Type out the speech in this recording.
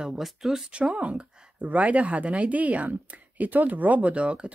Was too strong. Ryder had an idea. He told Robodog to